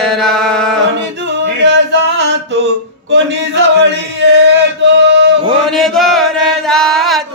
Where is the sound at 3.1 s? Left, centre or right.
Right.